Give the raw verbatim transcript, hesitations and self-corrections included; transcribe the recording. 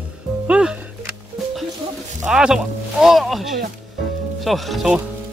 아, 잠깐만. 어, 잠깐만, 잠깐만.